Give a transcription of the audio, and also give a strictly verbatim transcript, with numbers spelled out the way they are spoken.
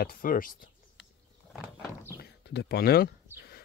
At first to the panel.